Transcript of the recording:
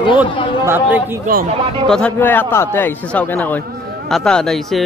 ৰ'দ বাপৰে কি কম, তথাপিও আতাহঁতে আহিছে, চাওক কেনেকৈ আতাহঁত আহিছে।